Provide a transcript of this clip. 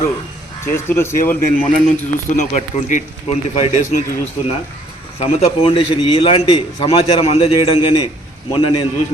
చేస్తున్న సేవలు నేను మొన్న నుంచి చూస్తున్నా, ఒక 20-25 డేస్ నుంచి చూస్తున్నా. సమత ఫౌండేషన్ ఎలాంటి సమాచారం అందజేయడం కానీ మొన్న నేను చూసిన.